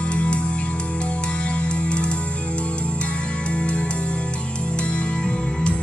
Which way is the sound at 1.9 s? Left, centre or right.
Left.